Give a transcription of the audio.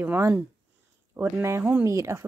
और मैं हूँ मीर।